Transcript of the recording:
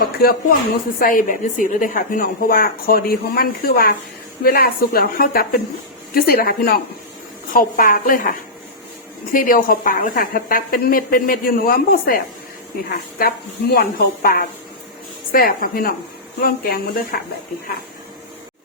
มะเขือพวงหนูสิใส่แบบจังซี่เลยเด้อค่ะพี่น้องเพราะว่าข้อดีของมันคือว่าเวลาสุกแล้วเฮาจับเป็นจังซี่แหละค่ะพี่น้อง เข้าปากเลยค่ะ ทีเดียวเข้าปากเลยค่ะ ถ้าตักเป็นเม็ดเป็นเม็ดอยู่หนูว่าบ่แซ่บนี่ค่ะ จับม้วนเข้าปาก แซ่บค่ะพี่น้องลองแกงมันด้วยค่ะแบบนี้ค่ะ